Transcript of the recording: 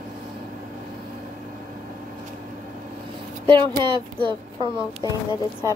They don't have the promo thing that it's happening.